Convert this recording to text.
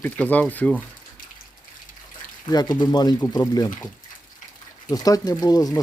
Підказав цю якоби маленьку проблемку. Достатньо було.